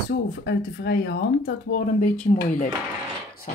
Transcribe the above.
Zo uit de vrije hand, dat wordt een beetje moeilijk. Zal